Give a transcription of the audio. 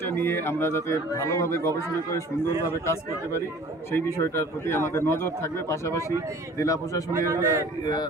নিয়ে আমরা যাতে ভালোভাবে গবেষণা করে সুন্দরভাবে কাজ করতে পারি, সেই বিষয়টার প্রতি আমাদের নজর থাকবে। পাশাপাশি জেলা প্রশাসনের